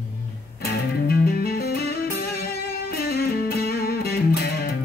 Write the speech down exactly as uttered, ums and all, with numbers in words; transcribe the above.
(no speech)